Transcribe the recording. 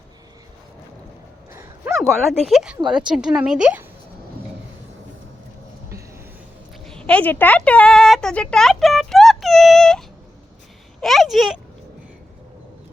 মা গলা দেখি, গলার চেনটা নামিয়ে দিয়ে। এই যে টাটা, তো যে টাটা টুকি, এই যে।